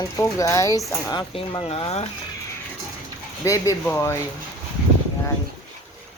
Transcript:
Yan po guys, ang aking mga baby boy. Yan.